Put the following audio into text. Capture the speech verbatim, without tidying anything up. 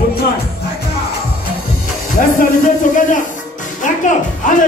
Time. Let's celebrate together. Let's go.